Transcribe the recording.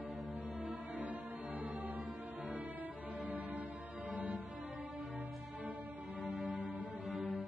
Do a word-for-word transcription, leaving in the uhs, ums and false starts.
(no speech)